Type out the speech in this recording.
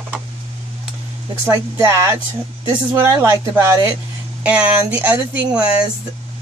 Looks like that. This is what I liked about it. And the other thing was,